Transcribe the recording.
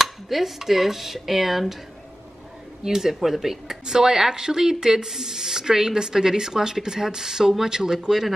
this dish and use it for the bake. So I actually did strain the spaghetti squash because it had so much liquid and